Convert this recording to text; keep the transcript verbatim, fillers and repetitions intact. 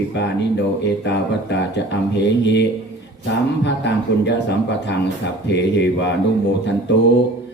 ปานิโนเอตาวตาจะอัมเหหิสัมภตังปุญญสัมปทังสัพเพเหวานุโมทันตุ